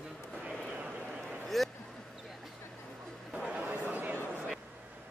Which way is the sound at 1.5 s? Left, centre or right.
Centre.